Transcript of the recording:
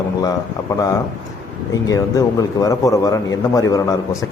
அப்போனா இங்கே வந்து உங்களுக்கு வரப்போகிற வரன் எந்த மாதிரி வரனாக இருக்கும்?